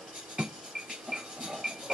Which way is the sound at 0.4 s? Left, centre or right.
Centre.